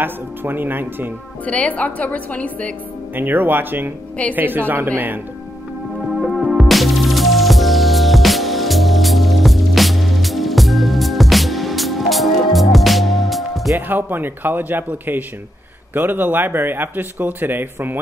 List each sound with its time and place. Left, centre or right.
0.0 s speech: right
1.4 s a woman's voice: left
3.2 s speech: right
6.7 s music: centre
13.7 s speech: right